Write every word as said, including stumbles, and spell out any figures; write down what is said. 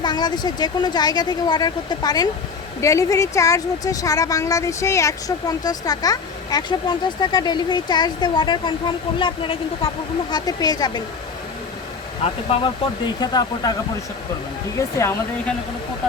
বাংলাদেশের যে কোনো জায়গা থেকে অর্ডার করতে পারেন। ডেলিভারি চার্জ হচ্ছে সারা বাংলাদেশেই একশো পঞ্চাশ টাকা। একশো পঞ্চাশ টাকা ডেলিভারি চার্জ দিয়ে অর্ডার কনফার্ম করলে আপনারা কিন্তু কাপড়গুলো হাতে পেয়ে যাবেন। হাতে পাওয়ার পর দেখে তারপর টাকা পরিশোধ করবেন, ঠিক আছে? আমাদের এখানে কোনো।